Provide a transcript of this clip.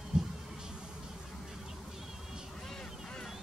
(no speech)